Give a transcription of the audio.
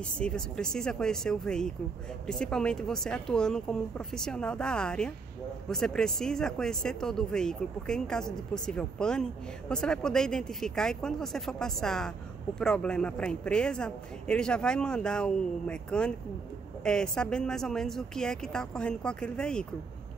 Si, você precisa conhecer o veículo, principalmente você atuando como um profissional da área, você precisa conhecer todo o veículo, porque em caso de possível pane, você vai poder identificar e quando você for passar o problema para a empresa, ele já vai mandar o mecânico sabendo mais ou menos o que é que está ocorrendo com aquele veículo.